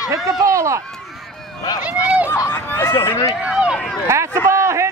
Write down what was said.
Pick the ball up. Let's go, Henry. Pass the ball, Henry.